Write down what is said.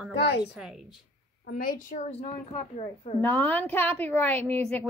On the Guys, watch page. I made sure it was non-copyright first. Non-copyright music.